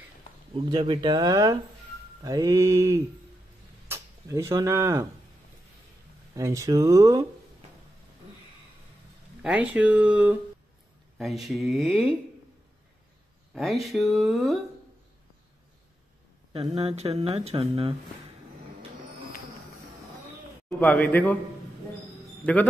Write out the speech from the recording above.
उठ जा बेटा। आई आई सोना, अंशु अंशु अंशी अंशु, चन्ना चन्ना चन्ना। आ गई, देखो देखो तो।